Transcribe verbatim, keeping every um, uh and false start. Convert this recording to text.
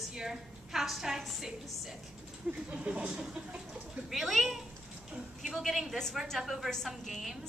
Year. Hashtag save the sick. Really? People getting this worked up over some games?